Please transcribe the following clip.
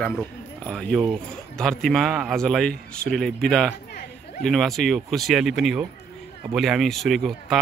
राम्रो। यो धरतीमा आजलाई सूर्यले बिदा लिनुभएको छ, यो खुसियाली पनि हो। भोलि हामी सूर्यको।